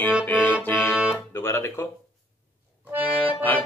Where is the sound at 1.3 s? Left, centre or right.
Left.